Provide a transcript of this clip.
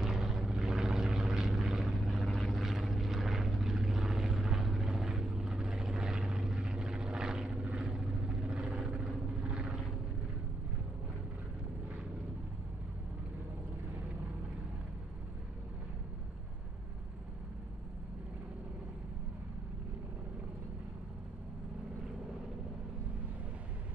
(no speech)